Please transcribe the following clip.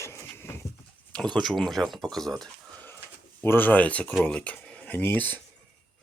От хочу вам наглядно показати. Уражається кролик ніс.